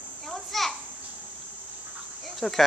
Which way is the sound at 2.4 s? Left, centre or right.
Centre.